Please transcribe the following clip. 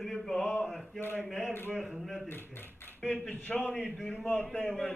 Divê biha extiyarek me heye ji bo xizmetê bike. Divê tu çanî dûrima te we.